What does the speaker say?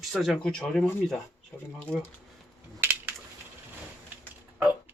비싸지 않고 저렴합니다. 저렴하고요.